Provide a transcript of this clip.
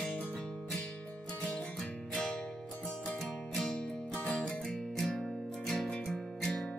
(no speech)